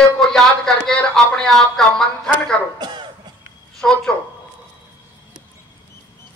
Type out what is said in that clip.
को याद करके अपने आप का मंथन करो, सोचो।